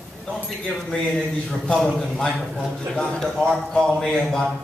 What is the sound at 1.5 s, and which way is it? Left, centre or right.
Speech, centre.